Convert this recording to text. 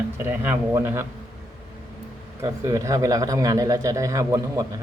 จะได้ 5 โวลต์นะครับ ก็คือถ้าเวลาเขาทำงานได้แล้วจะได้ 5 โวลต์ทั้งหมดนะครับ